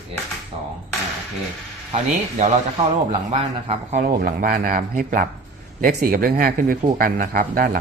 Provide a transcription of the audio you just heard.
11 12โอเค คราวนี้เดี๋ยวเราจะเข้าระบบหลังบ้านนะครับ เข้าระบบหลังบ้านนะครับ ให้ปรับเลข 4 กับเลข 5 ขึ้นไปคู่กันนะครับ ด้านหลัง